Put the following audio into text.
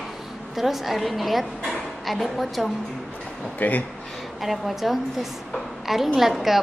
Terus Ariel ngeliat ada pocong. Oke. Ada pocong, terus Ariel ngeliat ke